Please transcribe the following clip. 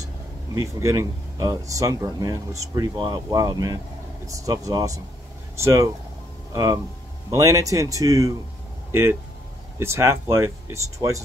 Me from getting sunburnt, man, which is pretty wild, man. This stuff is awesome. So, Melanotan 2, its half-life is twice